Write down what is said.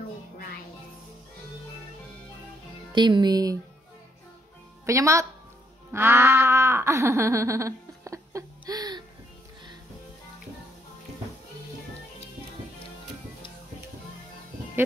Rice. Timmy. Open your mouth. Ah.